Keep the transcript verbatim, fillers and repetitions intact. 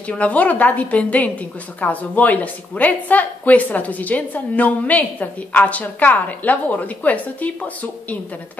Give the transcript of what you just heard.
Un lavoro da dipendente in questo caso, vuoi la sicurezza, questa è la tua esigenza, non metterti a cercare lavoro di questo tipo su internet.